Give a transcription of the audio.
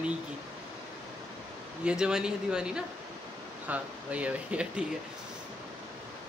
की। ये जवानी है दीवानी ना, हाँ वही है, ठीक है।